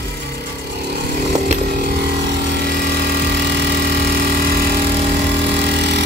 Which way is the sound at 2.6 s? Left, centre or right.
Right.